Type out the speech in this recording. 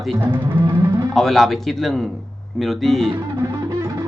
ที่ เอาเวลาไปคิดเรื่องเมโลดี้